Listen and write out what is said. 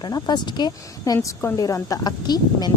ಫಸ್ಟ್ಗೆ ನೆನೆಸ್ಕೊಂಡಿರೋಂಥ ಅಕ್ಕಿ, ಮೆಂತ್ಯ.